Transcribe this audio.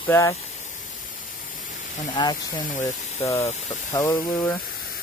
Back in action with the Propellor lure.